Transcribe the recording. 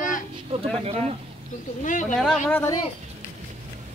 Oh, tuh bendera. Bendera mana tadi?